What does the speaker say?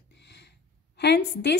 Hence, this